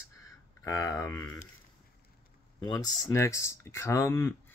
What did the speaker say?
Once next come.